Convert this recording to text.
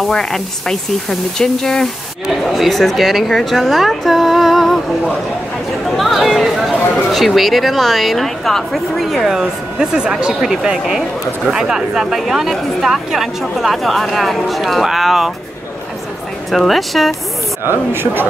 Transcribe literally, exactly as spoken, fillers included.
And spicy from the ginger. Lisa's getting her gelato. I did the line. She waited in line. I got for three euros. This is actually pretty big, eh? That's good. I got zabaglione, pistacchio, and cioccolato arancia. Wow. I'm so excited. Delicious. Oh, you should try.